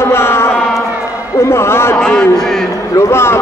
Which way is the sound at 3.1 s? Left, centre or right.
Left.